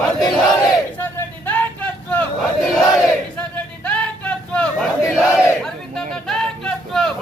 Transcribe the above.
కిషన్ రెడ్డి నాయకత్వం, కిషన్ రెడ్డి నాయకత్వం, అరవింద్ అన్న నాయకత్వం.